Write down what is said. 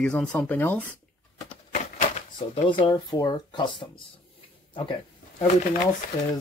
These on something else. So those are for customs. Okay, everything else is